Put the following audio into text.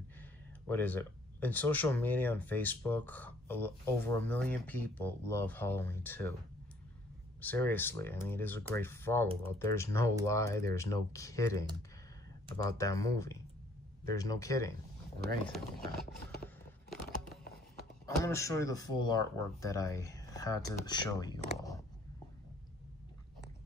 What is it? In social media, on Facebook, over a million people love Halloween 2. Seriously, I mean, it is a great follow-up. There's no lie, there's no kidding about that movie. There's no kidding or anything like that. I'm going to show you the full artwork that I had to show you all.